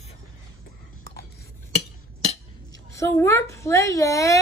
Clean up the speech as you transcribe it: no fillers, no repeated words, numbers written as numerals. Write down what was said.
So we're playing.